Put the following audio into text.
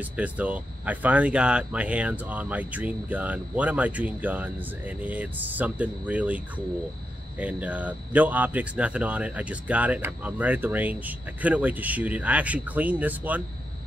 Pistol. I finally got my hands on my dream gun, one of my dream guns, and it's something really cool. And no optics, nothing on it. I just got it, and I'm right at the range. I couldn't wait to shoot it. I actually cleaned this one.